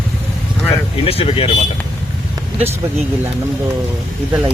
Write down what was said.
Industry ಬಗ್ಗೆ ಯಾರು ಮಾತಾಡ್ತಾರೆ? ಇಂಡಸ್ಟ್ರಿ ಬಗ್ಗೆ ಈಗಿಲ್ಲ ನಮ್ಮದು ಇದೆಲ್ಲ.